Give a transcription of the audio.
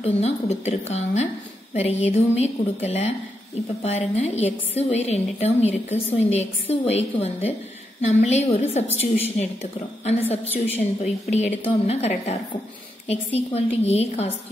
மட்டும்தான் கொடுத்துருக்காங்க, வேற எதுவுமே கொடுக்கல. இப்போ பாருங்க, எக்ஸ் ஒய் ரெண்டு டேர்ம் இருக்குது. ஸோ இந்த எக்ஸ் ஒய்க்கு வந்து நம்மளே ஒரு சப்ஸ்டியூஷன் எடுத்துக்கிறோம். அந்த சப்ஸ்டியூஷன் இப்போ இப்படி எடுத்தோம் அப்படின்னா கரெக்டாக இருக்கும். X equal to a cos.